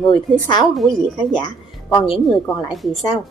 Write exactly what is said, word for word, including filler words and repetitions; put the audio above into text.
Người thứ sáu quý vị khán giả. Còn những người còn lại thì sao?